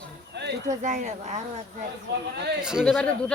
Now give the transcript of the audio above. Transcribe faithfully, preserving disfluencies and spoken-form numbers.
দুটো যায়, আরো এক যায়। আমাদের বাড়িতে দুটো।